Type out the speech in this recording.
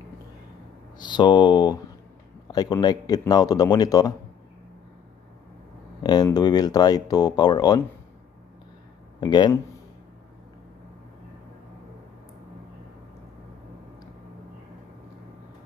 So I connect it now to the monitor, and we will try to power on again.